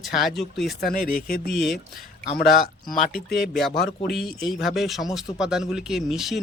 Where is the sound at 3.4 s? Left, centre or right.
Centre.